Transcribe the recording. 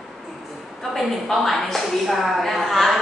จริง ก็เป็นหนึ่งเป้าหมายในชีวิต ใช่ นะคะ